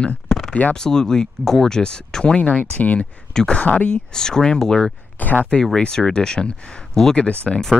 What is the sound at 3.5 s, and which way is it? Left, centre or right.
Speech, left.